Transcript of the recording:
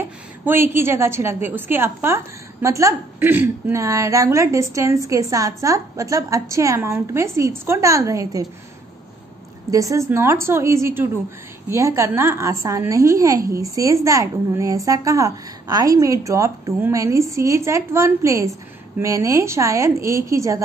वो एक ही जगह छिड़क दे। उसके अप्पा मतलब रेगुलर डिस्टेंस के साथ साथ मतलब अच्छे अमाउंट में सीड्स को डाल रहे थे। This is not so easy to do, यह करना आसान नहीं है। He says that, उन्होंने ऐसा कहा। I may drop too many seeds at one place, मैंने शायद एक ही जगह।